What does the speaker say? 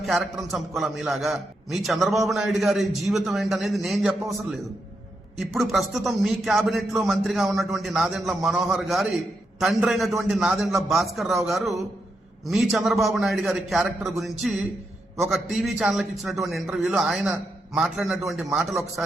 క్యారెక్టర్ని చంపుకోవాలా మీలాగా? మీ చంద్రబాబు నాయుడు గారి జీవితం ఏంటనేది నేను చెప్పవసరం లేదు. ఇప్పుడు ప్రస్తుతం మీ క్యాబినెట్ లో మంత్రిగా ఉన్నటువంటి నాదెండ్ల మనోహర్ గారి తండ్రి అయినటువంటి నాదెండ్ల భాస్కర్ రావు గారు మీ చంద్రబాబు నాయుడు గారి క్యారెక్టర్ గురించి ఒక టీవీ ఛానల్కి ఇచ్చినటువంటి ఇంటర్వ్యూలో ఆయన మాట్లాడినటువంటి మాటలు ఒకసారి.